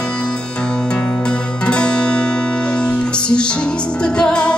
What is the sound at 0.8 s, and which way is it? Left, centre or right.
Music, centre.